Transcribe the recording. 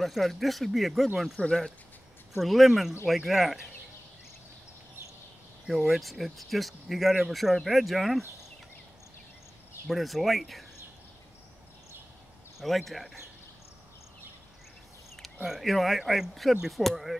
I thought this would be a good one for that, for limbing like that. You know, it's just, you got to have a sharp edge on them, but it's light. I like that. You know, I said before,